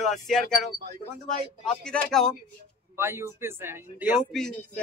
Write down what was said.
और शेयर करो। तो बंधु भाई, आप किधर का हो? भाई यूपी से हैं, इंडिया। यूपी।